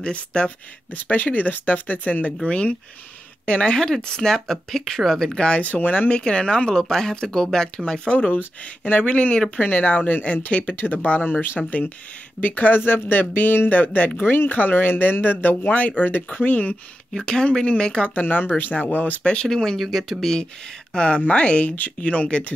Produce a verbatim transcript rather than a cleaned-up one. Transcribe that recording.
This stuff, especially the stuff that's in the green. And I had to snap a picture of it, guys. So when I'm making an envelope, I have to go back to my photos, and I really need to print it out and, and tape it to the bottom or something. Because of the being the, that green color and then the, the white or the cream, you can't really make out the numbers that well, especially when you get to be uh, my age, you don't get to